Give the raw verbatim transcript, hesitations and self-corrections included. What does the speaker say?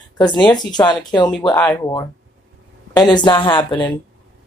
'Cause Nancy trying to kill me with iWhore. And it's not happening.